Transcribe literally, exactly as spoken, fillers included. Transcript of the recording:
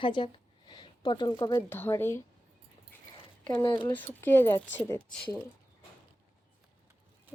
যাক পটল কবে ধরে, কেন এগুলো শুকিয়ে যাচ্ছে দেখছি।